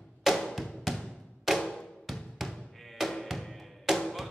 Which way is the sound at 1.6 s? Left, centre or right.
Centre.